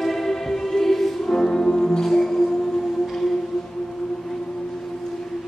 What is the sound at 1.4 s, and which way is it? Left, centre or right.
Music, left.